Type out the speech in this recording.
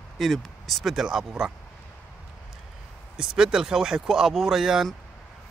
Inay isbeddel abuuraan. Isbeddelka waxay ku abuurayaan.